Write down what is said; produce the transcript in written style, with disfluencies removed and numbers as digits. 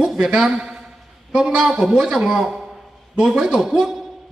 Quốc Việt Nam. Công lao của mỗi dòng họ đối với Tổ quốc.